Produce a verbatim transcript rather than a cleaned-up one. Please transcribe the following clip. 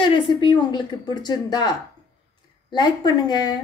இந்த ரெசிபி உங்களுக்கு பிடிச்சிருந்தா லைக் பண்ணுங்க.